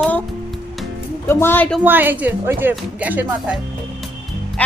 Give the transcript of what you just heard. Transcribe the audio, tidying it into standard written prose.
টুমাই টুমাই, এই যে ওই যে গ্যাসের মাথায়।